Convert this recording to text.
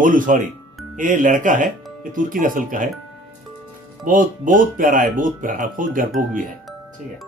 Molu sorry, ये लड़का है, ये तुर्की नस्ल का है। बहुत बहुत प्यारा है, बहुत प्यारा, बहुत डरपोक भी है, ठीक है।